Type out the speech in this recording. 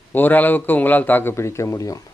ஓரளவுக்கு உங்களால் தாக்கு பிடிக்க முடியும்.